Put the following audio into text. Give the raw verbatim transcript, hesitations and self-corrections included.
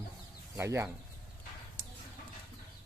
หลายอย่าง